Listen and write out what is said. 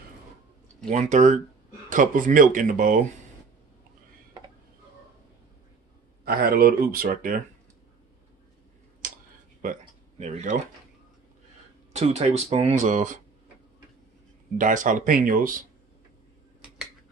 1/3 cup of milk in the bowl. I had a little oops right there. But there we go. 2 tablespoons of diced jalapenos.